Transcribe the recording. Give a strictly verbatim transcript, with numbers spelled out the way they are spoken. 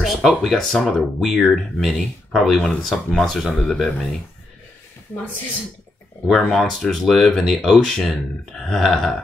Oh, we got some other weird mini. Probably one of the something monsters under the bed mini. Monsters under the bed. Where monsters live in the ocean.